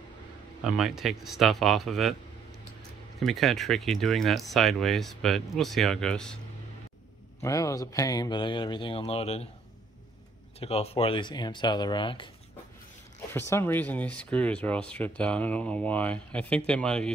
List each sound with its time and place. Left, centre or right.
0.7 s speech: centre
3.2 s speech: centre
7.4 s speech: centre
10.6 s speech: left
13.3 s speech: centre